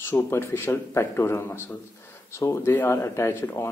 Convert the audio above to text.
Superficial pectoral muscles. So they are attached on